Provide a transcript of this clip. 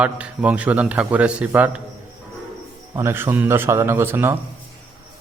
বংশীবদন ঠাকুরের শ্রীপাঠ অনেক সুন্দর সাজানো গোছানো।